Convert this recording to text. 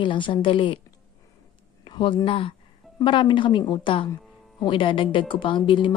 Ilang sandali. Huwag na. Marami na kaming utang. Kung idadagdag ko pa ang bill ni